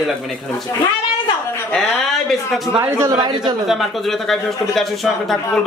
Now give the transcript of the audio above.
লাগবে না এখানে বসে। হ্যাঁ, বাইরে যাও। এই বেশি থাক, বাইরে চলো, বাইরে চলো। মার্কো জুড়ে থাকা কবিতা ঠাকুর।